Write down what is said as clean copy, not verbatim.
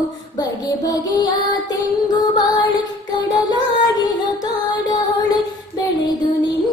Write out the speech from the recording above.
ಬಗೆ ಬಗೆಯ ತೆಂಗು ಬಾಳೆ ಕಡಲಾಗಿ ಕಾಡ ಹೊಳೆ ಬೆಳೆದು.